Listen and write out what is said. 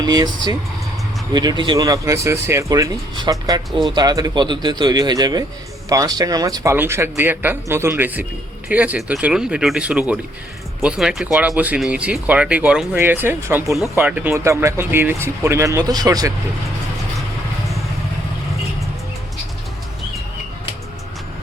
নিয়ে এসেছি। ভিডিওটি চলুন আপনাদের সাথে শেয়ার করে নিই। শর্টকাট ও তাড়াতাড়ি পদ্ধতিতে তৈরি হয়ে যাবে 5 টাকা মাছ পালং শাক দিয়ে একটা নতুন রেসিপি। ঠিক আছে, তো চলুন ভিডিওটি শুরু করি। প্রথমে একটি কড়া বসিয়ে নিয়েছি, কড়াটি গরম হয়ে গেছে সম্পূর্ণ। কড়াটির মধ্যে আমরা এখন দিয়ে নিচ্ছি পরিমাণ মতো সর্ষের তেল।